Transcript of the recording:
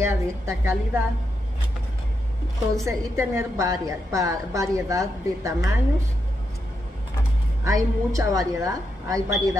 De esta calidad. Entonces, y tener variedad de tamaños. Hay mucha variedad, hay variedad.